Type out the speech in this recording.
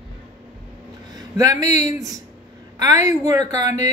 That means I work on it.